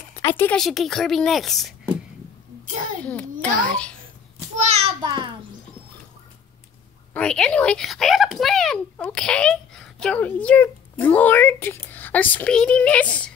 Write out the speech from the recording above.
I think I should get Kirby next. Good. Oh, God. Problem. Alright, anyway, I got a plan, okay? Your Lord of Speediness.